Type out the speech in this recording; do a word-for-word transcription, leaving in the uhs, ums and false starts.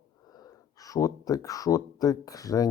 Шутик, шутик, Женя.